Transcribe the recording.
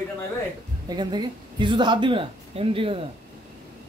এখান থেকে কিছুতে হাত দিবে না, এমনি ঠিক আছে।